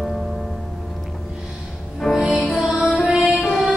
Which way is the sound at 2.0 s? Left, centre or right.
Centre.